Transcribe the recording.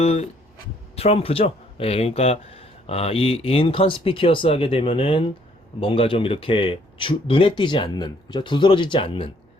트럼프죠. 예, 그러니까 이 inconspicuous 하게 되면은 뭔가 좀 이렇게 눈에 띄지 않는, 그죠? 두드러지지 않는.